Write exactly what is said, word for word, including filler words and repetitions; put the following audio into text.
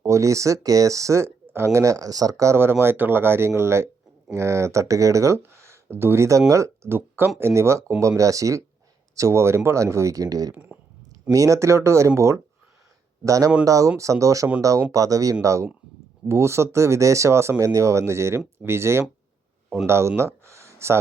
Police case, അങ്ങനെ സർക്കാർ പരമായിട്ടുള്ള കാര്യങ്ങളിലെ തട്ടുകേടുകൾ, ദുരിതങ്ങൾ, ദുഃഖം എന്നിവ കുംഭം രാശിയിൽ ചൊവ്വ വരുമ്പോൾ അനുഭവിക്കേണ്ടി വരും. മീനത്തിലോട്ട് വരുമ്പോൾ ധനമുണ്ടാകും, സന്തോഷമുണ്ടാകും, പദവി ഉണ്ടാകും, ഭൂസ്വത്ത്, വിദേശവാസം എന്നിവ വന്നു ചേരും, വിജയം ഉണ്ടാകുന്ന.